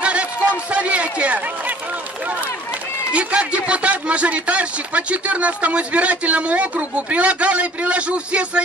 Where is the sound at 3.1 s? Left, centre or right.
Right.